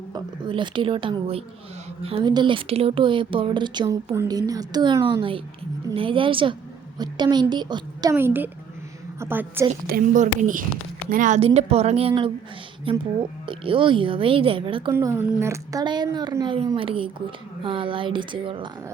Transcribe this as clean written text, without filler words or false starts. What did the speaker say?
ലെഫ്റ്റിലോട്ടങ്ങ് പോയി. ഞാൻ പിന്നെ ലെഫ്റ്റിലോട്ട് പോയപ്പോൾ അവിടെ ഒരു ചുമപ്പുണ്ട്, പിന്നെ അത് വേണമെന്നായി. പിന്നെ വിചാരിച്ചോ ഒറ്റ മൈൻഡ് ആ പച്ച ലംബോർഗിനി. അങ്ങനെ അതിന്റെ പുറകെ ഞാൻ അയ്യോ ഇവ ഇത് എവിടെ കൊണ്ട് നിർത്തടേന്ന് പറഞ്ഞാൽ ഇവന്മാർ കേൾക്കൂല. ആ അതാ ഇടിച്ച് കൊള്ളാം.